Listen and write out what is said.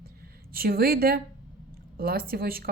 Чи вийде ластівочка?